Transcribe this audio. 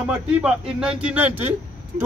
Matiba in 1990.